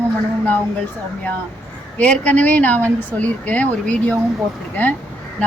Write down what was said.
மனமும் நான் உங்கள் சௌமியா. ஏற்கனவே நான் வந்து சொல்லியிருக்கேன், ஒரு வீடியோவும் போட்டிருக்கேன்.